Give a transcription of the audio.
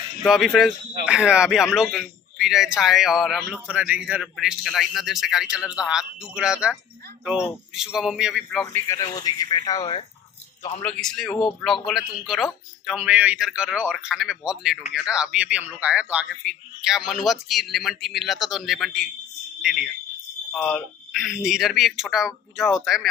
तो अभी फ्रेंड्स अभी हम लोग पी रहे चाय और हम लोग थोड़ा इधर रेस्ट कर रहा, इतना देर से गाड़ी चला रहा था, हाथ दुख रहा था। तो ऋषु का मम्मी अभी ब्लॉग नहीं कर रहे, वो देखिए बैठा हुआ है। तो हम लोग इसलिए वो ब्लॉग बोले तुम करो, तो हम मैं इधर कर रहा हूँ। और खाने में बहुत लेट हो गया था, अभी अभी हम लोग आया तो आके फिर क्या मन हुआ कि लेमन टी मिल रहा था तो लेमन टी ले लिया। और इधर भी एक छोटा पूजा होता है, मैं।